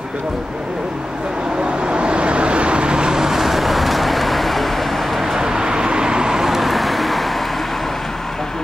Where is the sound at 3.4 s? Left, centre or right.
Centre.